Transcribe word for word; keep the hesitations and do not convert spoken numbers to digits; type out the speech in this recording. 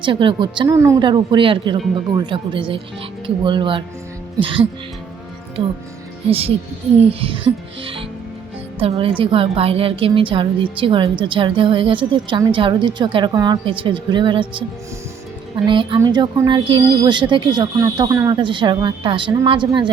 ইচ্ছা করে করছে না, নোংরার উপরেই আর কি এরকমভাবে উল্টা পড়ে যায়, কী বলবো আর। তো সে তারপরে যে ঘর বাইরে আর কি আমি ঝাড়ু দিচ্ছি, ঘরের ভিতর ঝাড়ু দেওয়া হয়ে গেছে। দেখছো আমি ঝাড়ু দিচ্ছি, ও কীরকম আমার পেছ পেছ ঘুরে বেড়াচ্ছে। মানে আমি যখন আর কি এমনি বসে থাকি যখন আর তখন আমার কাছে সেরকম একটা আসে না, মাঝে মাঝে।